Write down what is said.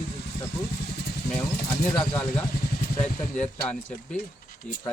మేము అన్ని రకాలుగా ప్రయత్నం చేస్తా అని చెప్పి ఈ.